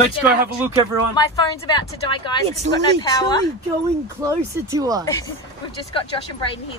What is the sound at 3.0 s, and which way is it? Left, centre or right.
Speech, centre.